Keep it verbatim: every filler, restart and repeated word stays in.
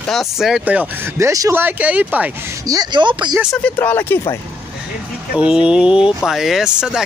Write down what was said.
Tá certo aí, ó. Deixa o like aí, pai. E, opa, e essa vitrola aqui, pai? Opa, essa daqui.